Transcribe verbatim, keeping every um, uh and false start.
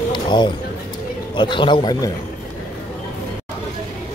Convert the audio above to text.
아우, 얼큰하고 맛있네요.